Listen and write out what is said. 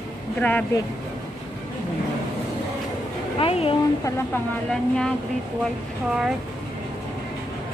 Grabe. Ayun, pala pangalan niya, Great White Shark.